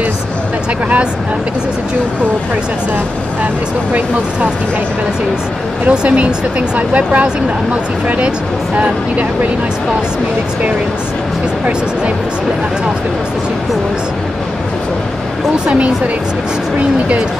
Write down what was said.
That Tegra has, because it's a dual core processor, it's got great multitasking capabilities. It also means for things like web browsing that are multi-threaded, you get a really nice, fast, smooth experience because the processor is able to split that task across the two cores. It also means that it's extremely good.